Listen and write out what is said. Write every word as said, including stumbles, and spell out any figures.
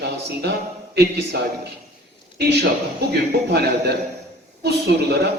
Sahasında etki sahibidir. İnşallah bugün bu panelde bu sorulara